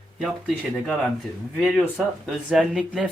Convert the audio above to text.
Yaptığı şeyde garanti veriyorsa özellikle.